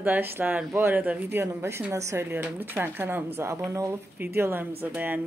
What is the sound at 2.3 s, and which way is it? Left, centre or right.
Speech, right.